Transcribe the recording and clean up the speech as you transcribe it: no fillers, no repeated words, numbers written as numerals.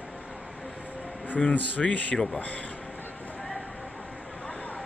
噴水広場。